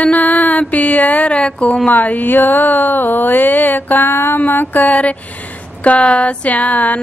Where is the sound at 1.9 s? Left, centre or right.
Left.